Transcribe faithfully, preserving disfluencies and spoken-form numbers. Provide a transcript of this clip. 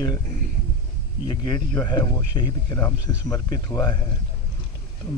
ये गेट जो है वो शहीद के नाम से समर्पित हुआ है। तो।